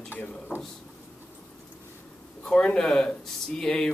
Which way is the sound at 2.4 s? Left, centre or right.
Centre.